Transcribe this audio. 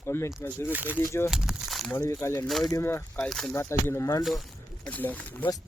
કોમેન્ટમાં જરૂર કહી દેજો. મળવી કાલે નવા વિડીયોમાં. કાલ છે માતાજીનો માંડો, એટલે મસ્ત.